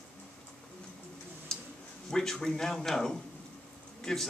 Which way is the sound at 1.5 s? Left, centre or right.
Centre.